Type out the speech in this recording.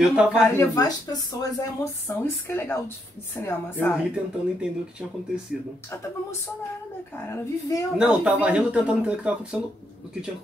Eu tava rindo. cara, Levar as pessoas à emoção. Isso que é legal de cinema, sabe? Eu ri tentando entender o que tinha acontecido. Ela tava emocionada, cara. Ela viveu. Não, eu tava rindo tentando entender o que tava acontecendo, o que tinha.